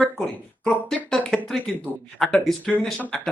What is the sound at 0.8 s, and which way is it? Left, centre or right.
Speech, centre.